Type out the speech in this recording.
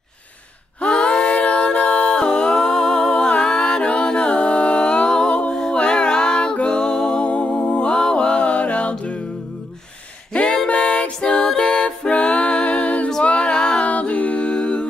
I don't know where I'll go or what I'll do. It makes no difference what I'll do.